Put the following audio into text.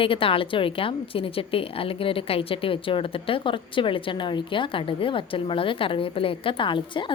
താളിച്ചൊഴിക്കാം. ചീനിച്ചട്ടി അല്ലെങ്കിൽ ഒരു കൈച്ചട്ടി വെച്ച് കൊടുത്തിട്ട് കുറച്ച് വെളിച്ചെണ്ണ ഒഴിക്കുക. കടുക്, വറ്റൽമുളക്, കറിവേപ്പിലയൊക്കെ താളിച്ച്.